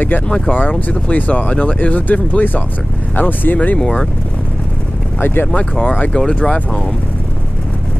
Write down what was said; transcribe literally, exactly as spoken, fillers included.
I get in my car, I don't see the police officer. Another, it was a different police officer. I don't see him anymore. I get in my car, I go to drive home.